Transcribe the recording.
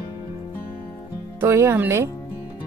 तो ये हमने।